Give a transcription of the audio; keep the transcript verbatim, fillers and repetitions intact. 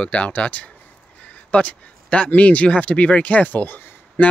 Worked out at. But that means you have to be very careful.